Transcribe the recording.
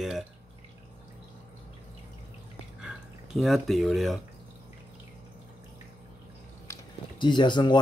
惊著了。这只算我。